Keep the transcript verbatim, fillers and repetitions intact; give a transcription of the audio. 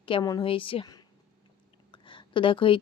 কেমন হয়েছে। তো দেখো এই।